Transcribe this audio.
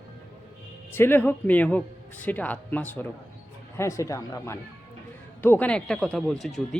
ছেলে হোক মেয়ে হোক, সেটা আত্মা স্বরূপ। হ্যাঁ, সেটা আমরা মানি। তো ওখানে একটা কথা বলছি, যদি